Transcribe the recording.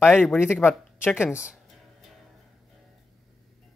Spidey, what do you think about chickens?